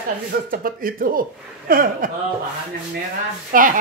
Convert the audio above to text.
Akan bisa secepat itu. Yang double bahan yang merah.